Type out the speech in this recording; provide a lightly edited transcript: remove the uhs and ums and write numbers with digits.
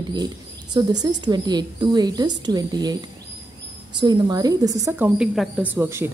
28. So this is 28. 2 8 is 28. So இந்த மாதிரி this is a counting practice worksheet.